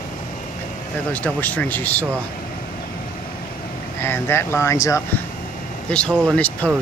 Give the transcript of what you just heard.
There are those double strings you saw. And that lines up this hole and this post.